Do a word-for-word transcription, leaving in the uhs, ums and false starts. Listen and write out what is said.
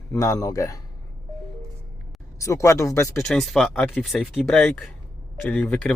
Na nogę. Z układów bezpieczeństwa Active Safety Brake, czyli wykrywanie.